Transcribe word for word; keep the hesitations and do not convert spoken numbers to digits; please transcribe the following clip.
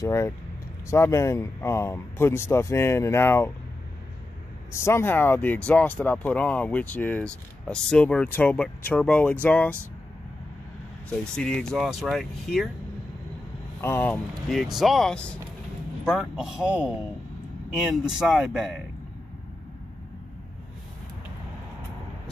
Right? So I've been um, putting stuff in and out. Somehow the exhaust that I put on, which is a silver turbo, turbo exhaust. So you see the exhaust right here. Um, the exhaust burnt a hole in the side bag.